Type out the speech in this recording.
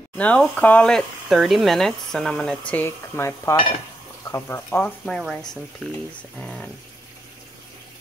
Now call it 30 minutes, and I'm going to take my pot, cover off my rice and peas, and